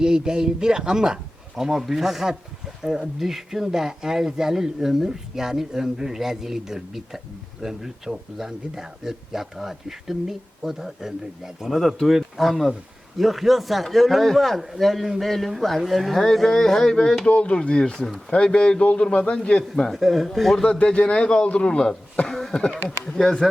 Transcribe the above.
Şey değildir ama Ama biz fakat düşkün de erzelil ömür, yani ömrün rezilidir. Bir ömrü çok uzandı da yatağa düştün mü o da ömrün rezili. Bana da dua Anladım. Yok yoksa ölüm var, ölüm var, ölüm. Hey bey, hey bey doldur diyorsun. Hey bey doldurmadan gitme. Orada deceneyi kaldırırlar. Gel sen.